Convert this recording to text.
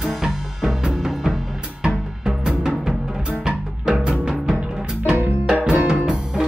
(no speech)